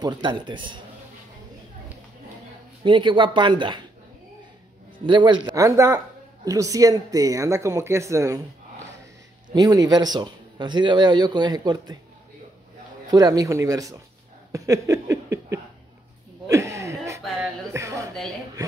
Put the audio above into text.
Importantes. Miren qué guapa anda. De vuelta. Anda luciente. Anda como que es Miss Universo. Así lo veo yo con ese corte. Pura Miss Universo. Para los ojos del esposo.